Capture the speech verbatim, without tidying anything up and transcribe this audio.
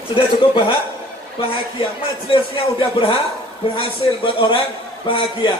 Sudah cukup bahagia. Majelisnya udah berhak, berhasil buat orang bahagia.